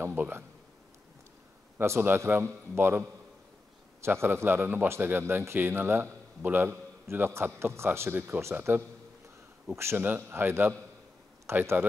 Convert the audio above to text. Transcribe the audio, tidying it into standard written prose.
Bo'lgan. Rasuli Akram borib chaqiriqlarini boshlagandan keyinla bular juda qattiq qarshilik ko'rsatib, u kishini haydab qaytarib.